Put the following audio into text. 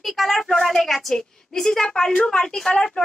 Colour ফ্লোরালে গেছে। This is the pallu, multi colour.